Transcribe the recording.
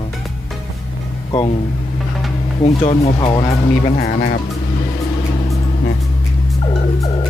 กล่อง วงจรหัวเผานะครับมีปัญหานะครับ นะ